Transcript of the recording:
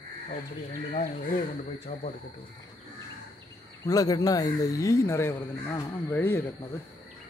அப்படி ரெண்டு நாள் வெளியே கொண்டு போய் சாப்பாடு கட்டி கொடுக்குறோம். உள்ளே கட்டினா இந்த ஈ நிறைய வருதுன்னா வெளியே கட்டினது.